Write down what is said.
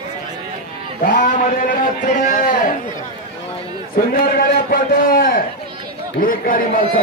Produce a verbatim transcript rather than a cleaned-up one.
दहा मध्ये लढत सुरू आहे. सुंदर गाड्या पळताय. एक गाडी माणसा.